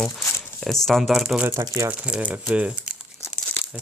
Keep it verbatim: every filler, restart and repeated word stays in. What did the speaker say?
Standardowe, takie jak w.